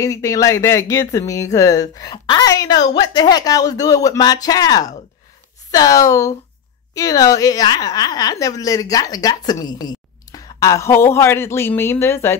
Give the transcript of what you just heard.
Anything like that get to me, because I ain't know what the heck I was doing with my child. So, you know, I never let it got to me. I wholeheartedly mean this. I